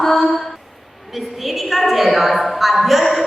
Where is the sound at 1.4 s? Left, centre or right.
Centre.